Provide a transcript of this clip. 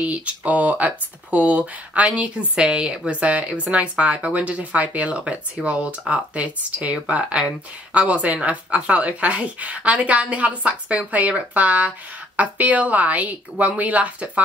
Beach or up to the pool, and you can see it was a nice vibe. I wondered if I'd be a little bit too old at 32, but I wasn't. I felt okay. And again, they had a saxophone player up there. I feel like when we left at